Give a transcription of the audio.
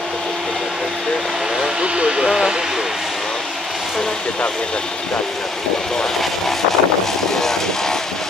Zakręty, ale Dubluj, gościa, dubluj. No. Się tam nie zaściskali na tym.